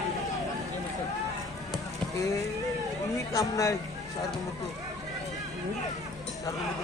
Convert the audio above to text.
ই কাম নাই 4 নম্বৰটো, 4 নম্বৰটো।